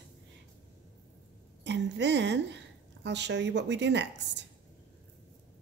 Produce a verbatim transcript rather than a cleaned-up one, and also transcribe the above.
And then I'll show you what we do next.